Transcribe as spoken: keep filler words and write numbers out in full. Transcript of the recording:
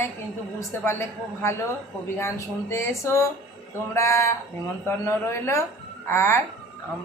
কিন্তু বুঝতে পারলে খুব ভালো। কবি গান শুনতে এসো তোমরা, নিমন্ত্রণ রইল। আর।